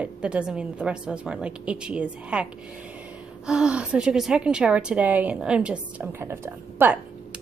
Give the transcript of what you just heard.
That doesn't mean that the rest of us weren't like itchy as heck. Oh, so I took a second shower today, and I'm kind of done. But